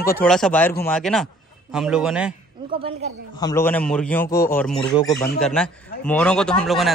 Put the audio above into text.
उनको थोड़ा सा बाहर घुमा के ना हम लोगों ने उनको बंद कर देना। हम लोगों ने मुर्गियों को और मुर्गों को बंद करना है। मोरों को तो हम लोगों ने।